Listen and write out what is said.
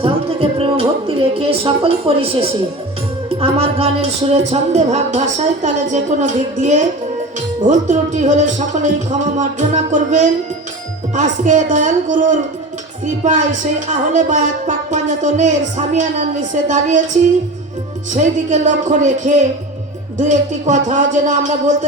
থেকে প্রেম ভক্তি রেখে সকল পরিশেষে আমার গানের সুরে ছন্দে ভাব ভাষায় তালে যে কোনো দিক দিয়ে ভুল ত্রুটি হলে সকলেই ক্ষমা মার্জনা করবেন। আজকে দয়াল গুরুর কৃপায় সেই আহলে বায়াত পাক পাঞ্জাতনের সামিয়ানার নিচে দাঁড়িয়েছি, সেই দিকে লক্ষ্য রেখে দু একটি কথা যেন আমরা বলতে।